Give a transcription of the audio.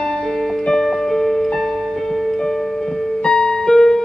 (no speech)